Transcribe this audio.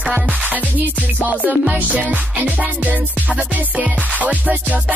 Isaac Newton's laws of motion, independence, have a biscuit, always put your best.